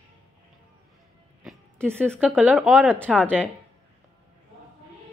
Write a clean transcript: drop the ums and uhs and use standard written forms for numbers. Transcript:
जिससे इसका कलर और अच्छा आ जाए।